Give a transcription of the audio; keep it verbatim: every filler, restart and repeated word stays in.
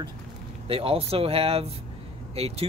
They also have a two.